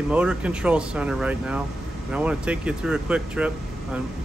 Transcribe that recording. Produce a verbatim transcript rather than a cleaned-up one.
Motor Control Center right now, and I want to take you through a quick trip on